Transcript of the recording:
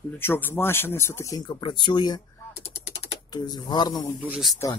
Лючок змащений, все тихенько працює. Тобто в гарному дуже стані.